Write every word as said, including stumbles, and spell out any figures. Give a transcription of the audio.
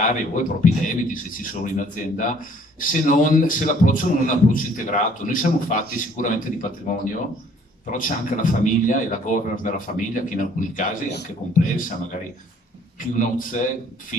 O i propri debiti se ci sono in azienda, se, non, se l'approccio non è un approccio integrato. Noi siamo fatti sicuramente di patrimonio, però c'è anche la famiglia e la governance della famiglia, che in alcuni casi è anche complessa, magari più nozze,